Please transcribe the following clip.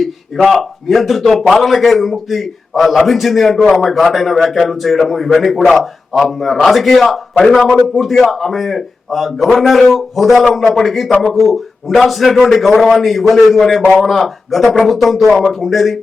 ఇక నియంత్రిత పాలనకే విముక్తి లభించింది అంటూ ఆమె ఘాటైన వ్యాఖ్యలు చేయడము, ఇవన్నీ కూడా రాజకీయ పరిణామాలు పూర్తిగా ఆమె గవర్నర్ హోదాలో ఉన్నప్పటికీ తమకు ఉండాల్సినటువంటి గౌరవాన్ని ఇవ్వలేదు అనే భావన గత ప్రభుత్వంతో ఆమెకు ఉండేది.